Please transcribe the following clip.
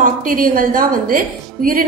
பாக்டீரியங்கள் தான் வந்து உயிரின.